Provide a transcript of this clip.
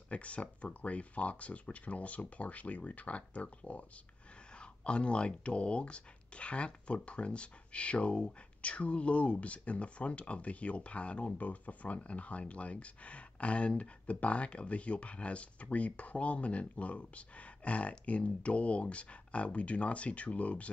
Except for gray foxes, which can also partially retract their claws. Unlike dogs, cat footprints show two lobes in the front of the heel pad on both the front and hind legs, and the back of the heel pad has three prominent lobes. In dogs, we do not see two lobes.